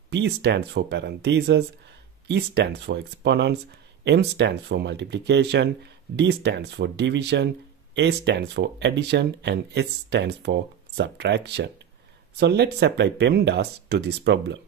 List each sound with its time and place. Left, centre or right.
0.1 s speech: right